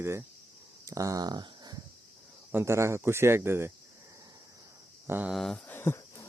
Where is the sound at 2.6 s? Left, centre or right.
Right.